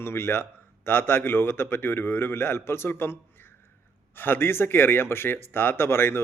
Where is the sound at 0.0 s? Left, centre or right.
Left.